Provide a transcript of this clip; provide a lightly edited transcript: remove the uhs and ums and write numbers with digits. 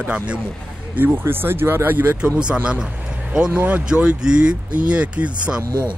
da miẹn ọmọ. Ibhokhan Esan ji bha re a ye bhe ẹkẹ ọnọ uzana na. Ọnọ a jọ ghe iyẹn ki san mọ.